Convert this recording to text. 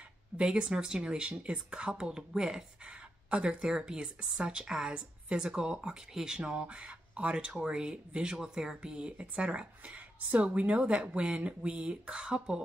Vagus nerve stimulation is coupled with other therapies such as physical, occupational, auditory, visual therapy, etc. So we know that when we couple